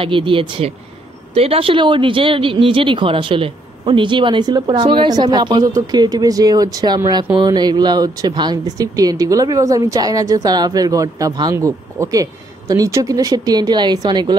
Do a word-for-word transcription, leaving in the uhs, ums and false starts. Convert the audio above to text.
লাগিয়ে দিয়েছে। তো এটা আসলে ও নিজের নিজেরই ঘর, আসলে ও নিজেই বানাইছিল। পরে সো গাইস, আমি আপাতত ক্রিয়েটিভে যে হচ্ছে আমরা এখন এগুলা হচ্ছে ভাঙতেছি টিএনটি গুলো, because আমি চাই না যে সারাফের ঘরটা ভাঙুক। ওকে, তো নিচেও কিন্তু সে টিএনটি লাগাইছে অনেকগুলো।